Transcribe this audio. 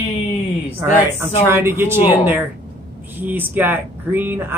All right, I'm trying to get you in there. He's got green